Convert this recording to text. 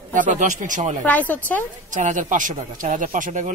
আপনার 10 মিনিট সময় লাগে। প্রাইস হচ্ছে 4500 টাকা। 4500 টাকা।